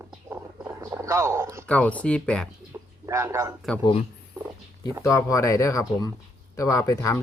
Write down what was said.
9 948 แม่นครับ ครับผม ติดต่อพอได้เด้อครับผม แต่ว่าไปถาม